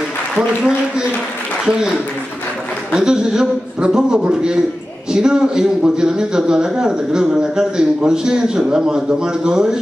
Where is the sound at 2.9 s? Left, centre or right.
Centre.